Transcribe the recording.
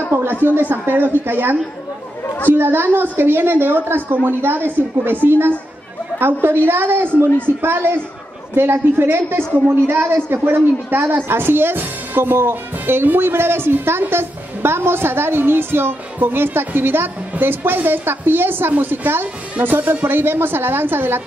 Población de San Pedro Jicayán, ciudadanos que vienen de otras comunidades circunvecinas, autoridades municipales de las diferentes comunidades que fueron invitadas. Así es como en muy breves instantes vamos a dar inicio con esta actividad. Después de esta pieza musical, nosotros por ahí vemos a la danza de la